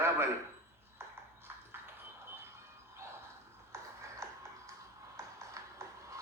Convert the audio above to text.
Apa nih?